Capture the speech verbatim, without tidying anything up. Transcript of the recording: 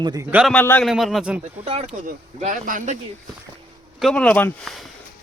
मध्ये गरमायला लागले मरणाचं. कुठं अडकवतो? गळ्यात बांधा की. कमरला बांध.